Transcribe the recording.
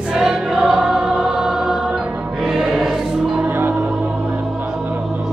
Señor Jesús.